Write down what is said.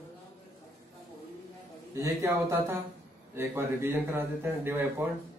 ये क्या होता था, एक बार रिवीजन करा देते हैं, dy upon.